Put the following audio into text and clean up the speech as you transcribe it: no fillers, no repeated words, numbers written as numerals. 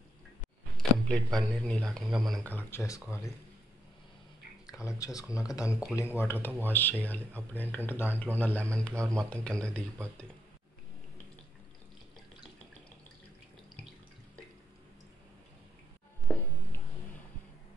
Complete పన్నీర్ని ఈ రకంగా మనం కలెక్ట్ చేసుకోవాలి. కలెక్ట్ చేసుకున్నాక దాన్ని కూలింగ్ వాటర్తో వాష్ చేయాలి. అప్పుడు ఏంటంటే దాంట్లో ఉన్న లెమన్ ఫ్లేవర్ మొత్తం కిందకి దిగిపోద్ది.